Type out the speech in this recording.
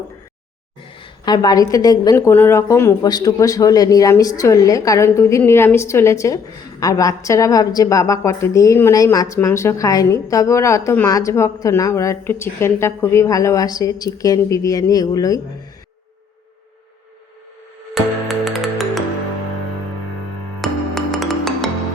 আর বাড়িতে দেখবেন কোনো রকম উপোস টুপোস হলে, নিরামিষ চললে, কারণ দুদিন নিরামিষ চলেছে, আর বাচ্চারা ভাবছে বাবা কতদিন মনে হয় মাছ মাংস খায়নি। তবে ওরা অত মাছ ভক্ত না, ওরা একটু চিকেনটা খুবই ভালোবাসে, চিকেন বিরিয়ানি এগুলোই।